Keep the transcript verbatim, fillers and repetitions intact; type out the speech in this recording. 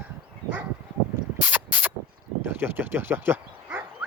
Gel gel gel gel gel gel.